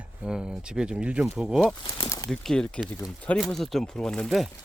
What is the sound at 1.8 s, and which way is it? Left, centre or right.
Speech, left.